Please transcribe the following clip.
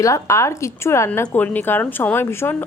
আর কিচ্ছু রান্না করিনি, কারণ সময় ভীষণ।